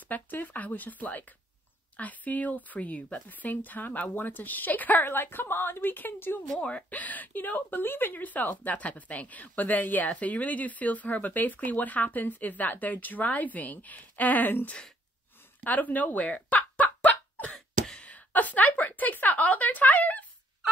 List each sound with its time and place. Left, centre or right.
0.1 s a woman's voice: left
6.5 s a woman's voice: centre
15.6 s a sound: left
17.5 s cough: centre
18.0 s a woman's voice: left